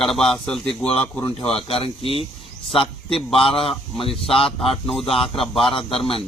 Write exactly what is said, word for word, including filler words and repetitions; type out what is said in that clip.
कडबा असेल ते गोळा करून ठेवा, कारण की सात ते बारा म्हणजे सात, आठ, नऊ, दहा, अकरा, बारा दरम्यान.